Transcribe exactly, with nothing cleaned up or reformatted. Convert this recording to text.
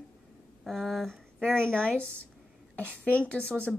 Uh, very nice. I think this was a